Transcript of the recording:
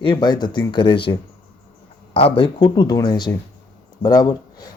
એ ભાઈ ધતિંગ કરે છે, આ ભાઈ ખોટું ધૂણે છે, બરાબર.